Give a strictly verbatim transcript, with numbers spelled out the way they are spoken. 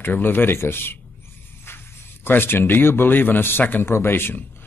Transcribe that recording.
Of Leviticus. Question, do you believe in a second probation?